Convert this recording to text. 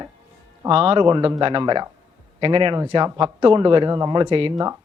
6 കൊണ്ടും ധനം വരാം. എങ്ങനെയാണെന്ന് വെച്ചാൽ 10 കൊണ്ട് വരുന്നത് നമ്മൾ ചെയ്യുന്ന